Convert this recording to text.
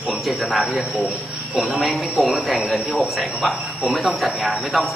ผมเจตนาที่จะโกง ผมทำไมไม่โกงตั้งแต่เงินที่600,000กว่าบาทผมไม่ต้องจัดงานไม่ต้อง